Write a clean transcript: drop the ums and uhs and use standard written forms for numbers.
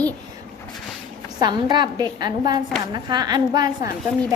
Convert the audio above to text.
สำหรับเด็กอนุบาล 3 นะคะ อนุบาล 3 จะมี